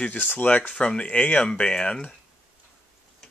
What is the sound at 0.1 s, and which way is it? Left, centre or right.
Speech, left.